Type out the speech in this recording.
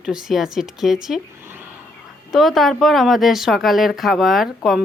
একটু chia seed খেয়েছি। তো তারপর আমাদের সকালের খাবার কম।